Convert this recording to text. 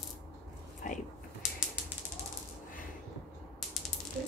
5.